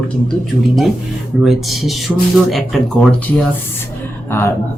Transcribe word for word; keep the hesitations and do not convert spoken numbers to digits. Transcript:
কিন্তু জুড়ি নেই। রয়েছে সুন্দর একটা গর্জিয়াস।